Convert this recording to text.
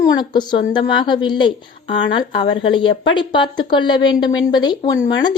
உனக்கு சொந்தமாகவில்லை. ஆனால் அவர்களை எப்படி பார்த்து கொள்ள வேண்டும் என்பதை உன் மனதில்.